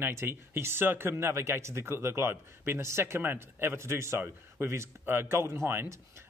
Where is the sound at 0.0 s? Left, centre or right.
Right.